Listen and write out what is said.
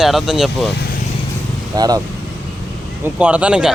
ఏడొద్దని చెప్పు, ఏడవద్దు, ఇంక కొడతాను ఇంకా.